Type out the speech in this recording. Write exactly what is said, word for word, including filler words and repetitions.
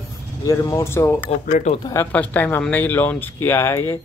ये रिमोट से ऑपरेट होता है। फर्स्ट टाइम हमने ये लॉन्च किया है ये।